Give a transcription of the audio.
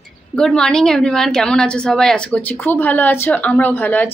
Good morning everyone, কেমন আছো সবাই? আশা করছি খুব ভালো আছো, আমরাও ভালো আছি।